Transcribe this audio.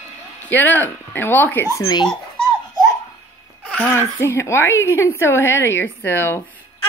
Get up and walk it to me. Come on, stand. Why are you getting so ahead of yourself?